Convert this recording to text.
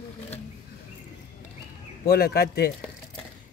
போல காற்று.